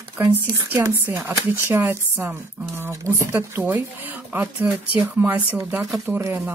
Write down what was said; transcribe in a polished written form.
Консистенция отличается густотой от тех масел, да, которые нам.